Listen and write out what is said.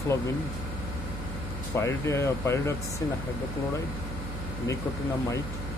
Riboflavin, pyridoxine hydrochloride, nicotinamide.